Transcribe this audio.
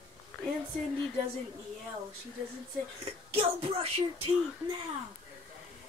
Aunt Cindy doesn't yell. She doesn't say, "Go brush your teeth now."